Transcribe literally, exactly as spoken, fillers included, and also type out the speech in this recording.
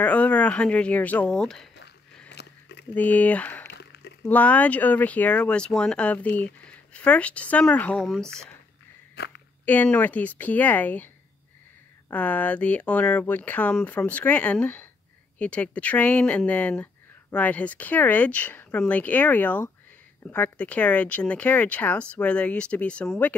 Are over a hundred years old. The lodge over here was one of the first summer homes in Northeast P A. Uh, the owner would come from Scranton. He'd take the train and then ride his carriage from Lake Ariel and park the carriage in the carriage house where there used to be some wicked